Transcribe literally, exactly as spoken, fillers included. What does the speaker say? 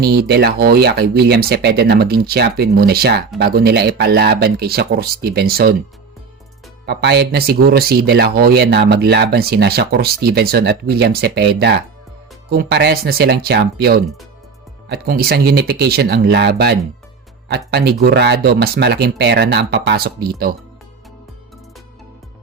Ni De La Hoya kay William Zepeda na maging champion muna siya bago nila ipalaban kay Shakur Stevenson. Papayag na siguro si De La Hoya na maglaban sina Shakur Stevenson at William Zepeda kung parehas na silang champion at kung isang unification ang laban, at panigurado mas malaking pera na ang papasok dito.